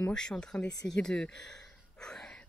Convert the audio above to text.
Moi, je suis en train d'essayer de